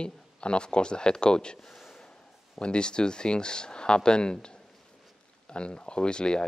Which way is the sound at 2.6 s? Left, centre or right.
Left.